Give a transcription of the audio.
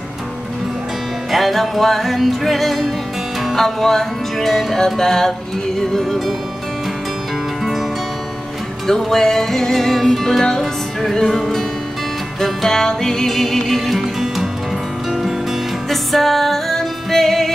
And I'm wondering about you. The wind blows through the valley. The sun fades.